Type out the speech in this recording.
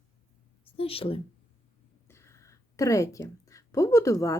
Знайшли. Третє. Побудувати.